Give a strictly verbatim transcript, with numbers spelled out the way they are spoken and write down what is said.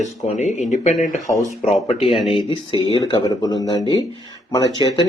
చేసుకొని independent house property అనేది సేల్కి అవైలబుల్ ఉందండి. మన చైతన్య.